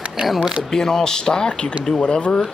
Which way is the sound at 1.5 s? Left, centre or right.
Left.